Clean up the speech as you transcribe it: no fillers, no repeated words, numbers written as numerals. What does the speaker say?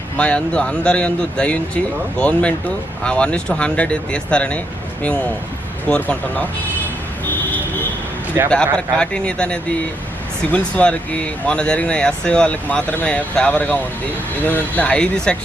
మా యందు అందరి యందు దయించి గవర్నమెంట్ ఆ 1:100 తీస్తారని మేము కోరుకుంటున్నాం. ఇది పేపర్ కాఠిన్యత అనేది సివిల్స్ వారికి, మొన్న జరిగిన ఎస్ఐ వాళ్ళకి మాత్రమే ఫేవర్గా ఉంది. ఇది 5 సెక్షన్.